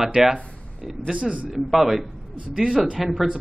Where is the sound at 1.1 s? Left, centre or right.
Right.